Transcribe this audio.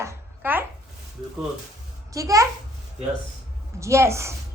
काय? बिलकुल. ठीक आहे. यस. येस.